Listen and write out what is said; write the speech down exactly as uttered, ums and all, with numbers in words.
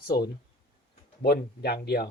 ศูนย์ บนอย่างเดียว